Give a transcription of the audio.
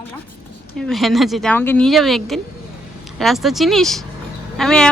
বেনাচিতি আমাকে নিয়ে যাবে একদিন। রাস্তা চিনিস? আমি।